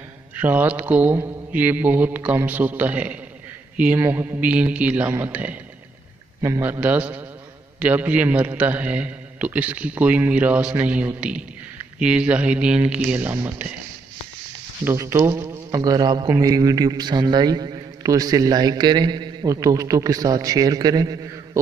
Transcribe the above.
रात को ये बहुत कम सोता है, ये मुहिब्बीन की अलामत है। नंबर 10, जब ये मरता है तो इसकी कोई मीरास नहीं होती, ये ज़ाहिदीन की अलामत है। दोस्तों, अगर आपको मेरी वीडियो पसंद आई तो इसे लाइक करें और दोस्तों के साथ शेयर करें।